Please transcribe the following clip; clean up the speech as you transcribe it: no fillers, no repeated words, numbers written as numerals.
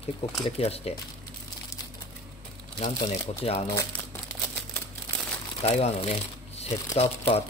結構キラキラして。なんとね、こちらダイワのね、セットアッパー。